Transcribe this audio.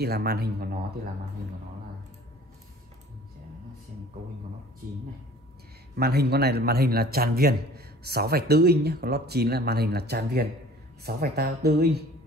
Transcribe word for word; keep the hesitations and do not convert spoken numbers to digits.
Thì là màn hình của nó thì là màn hình của nó là mình sẽ xem cấu hình của nó chín này. Màn hình con này là màn hình là tràn viền sáu phẩy tư inch nhé, còn lót chín là màn hình là tràn viền sáu phẩy tư inch.